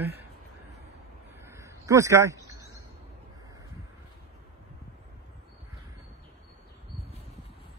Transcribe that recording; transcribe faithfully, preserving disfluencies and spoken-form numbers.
Come on, Sky.